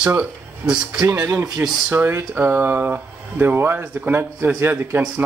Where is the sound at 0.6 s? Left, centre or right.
Right.